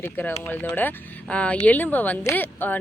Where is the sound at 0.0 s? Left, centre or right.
Left.